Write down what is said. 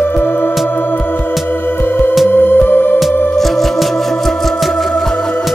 (no speech)